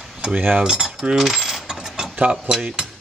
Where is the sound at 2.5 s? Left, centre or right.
Centre.